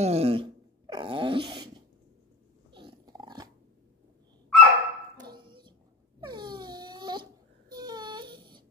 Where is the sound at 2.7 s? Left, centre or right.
Centre.